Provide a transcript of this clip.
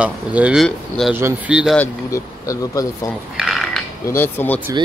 Vous avez vu, la jeune fille là, elle veut pas descendre. Il y en a, ils sont motivés.